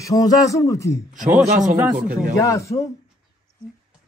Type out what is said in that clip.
16 сум гуфтӣ? 16 сомон кор кардагӣ. 50 сум.